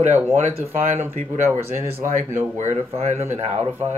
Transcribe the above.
That wanted to find him, people that was in his life know where to find him and how to find